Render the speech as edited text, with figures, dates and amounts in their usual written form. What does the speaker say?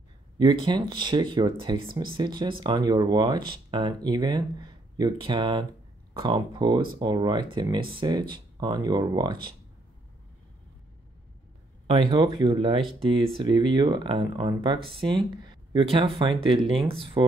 You can check your text messages on your watch, and even you can compose or write a message on your watch. I hope you like this review and unboxing. You can find the links for